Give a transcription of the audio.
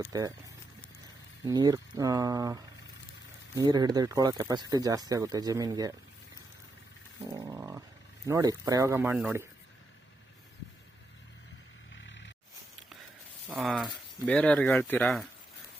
ನೀರು ಹಿಡಿದಿಟ್ಕೊಳ್ಳೋ ಕೆಪಾಸಿಟಿ ಜಾಸ್ತಿ ಆಗುತ್ತೆ ಜಮೀನಿಗೆ. ನೋಡಿ, ಪ್ರಯೋಗ ಮಾಡಿ ನೋಡಿ. ಬೇರೆಯವ್ರಿಗೆ ಹೇಳ್ತೀರಾ?